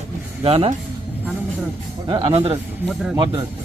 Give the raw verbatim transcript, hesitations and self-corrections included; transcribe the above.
ଗାଁ ନା? ଆନନ୍ଦରାଜପୁର। ମଦ୍ରାଜପୁର।